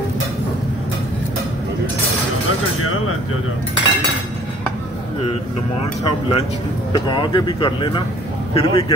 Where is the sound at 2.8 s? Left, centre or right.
Left.